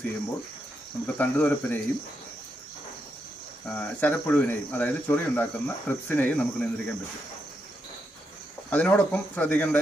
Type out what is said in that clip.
ചെയ്യുമ്പോൾ നമുക്ക് തണ്ടുതുരപ്പനെയും ശരപ്പുഴുവിനെയും, അതായത് ചൊറിയുണ്ടാക്കുന്ന ത്രിപ്സിനെയും നമുക്ക് നിയന്ത്രിക്കാൻ പറ്റും. അതിനോടൊപ്പം ശ്രദ്ധിക്കേണ്ട